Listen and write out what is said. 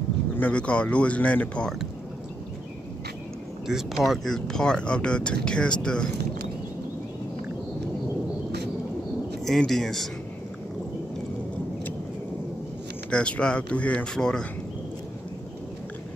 Remember, it's called Lewis Landing Park. This park is part of the Tequesta Indians that strive through here in Florida.